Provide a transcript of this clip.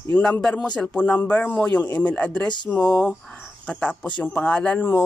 Yung number mo, cellphone number mo, yung email address mo, katapos yung pangalan mo.